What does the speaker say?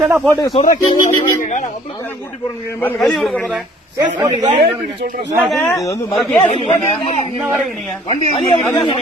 போட்டு சொல்றேன். கூட்டி போறீங்க, என் மேல கேஸ் போடுங்க நீங்க. கேஸ் போட்டுங்க. இது வந்து மறுபடியும் என்ன வரீங்க நீங்க? வண்டி.